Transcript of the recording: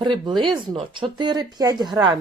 Приблизно 4-5 грамів.